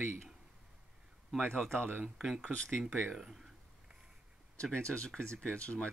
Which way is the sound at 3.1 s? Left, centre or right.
Centre.